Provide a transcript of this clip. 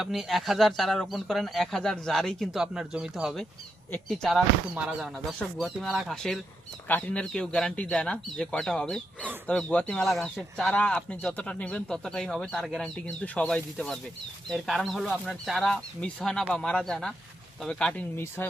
আপনি 1000 চারা রোপণ করেন, 1000 জারই কিন্তু আপনার জমিতে হবে, একটি চারা কিন্তু মারা যাবে না। দর্শক, গুয়াতেমালা ঘাসের কাটিনের কেউ গ্যারান্টি দেয় না যে কয়টা হবে, তবে গুয়াতেমালা ঘাসের চারা আপনি যতটা নেবেন ততটাই হবে, তার গ্যারান্টি কিন্তু সবাই দিতে পারবে। এর কারণ হলো আপনার চারা মিস হয় না বা মারা যায় না, তবে কাটিন মিস হয়।